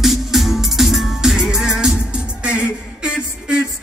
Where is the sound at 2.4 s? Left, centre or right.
Centre.